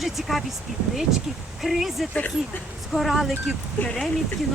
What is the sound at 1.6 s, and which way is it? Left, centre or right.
Speech, centre.